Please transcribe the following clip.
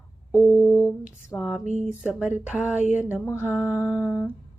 ओम स्वामी समर्थाय नमः.